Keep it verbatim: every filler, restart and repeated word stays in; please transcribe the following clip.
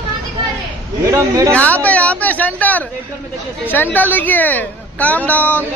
Madam madam यहाँ पे यहाँ पे सेंटर सेंटर देखिए, काम डाउन।